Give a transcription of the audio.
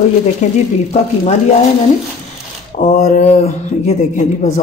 तो ये देखें जी, बीफ का कीमा लिया है मैंने और ये देखें जी।